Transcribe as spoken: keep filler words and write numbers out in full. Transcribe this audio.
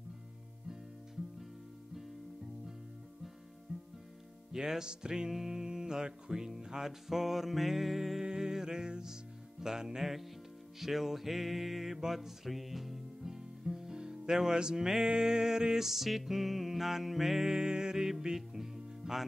Yestreen the Queen had four Marys, the nicht she'll hae but three. There was Mary Seton and Mary Beaton.